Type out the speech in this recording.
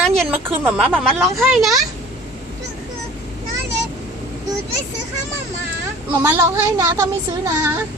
น้ำเย็นมาคืนหมาม่าหมาม่าร้องไห้นะ คือน้องเล็กดูด้วยซื้อข้าวมาม่า หมาม่าร้องไห้นะ ถ้าไม่ซื้อนะ